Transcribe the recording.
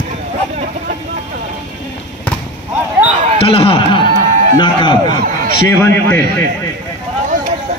तलहा नाकाम, 7-10।